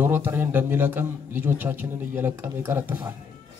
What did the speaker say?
ዶሮ ጥሬ እንደሚለቅም ልጆቻችንን እየለቀመ ይቀረጥፋል።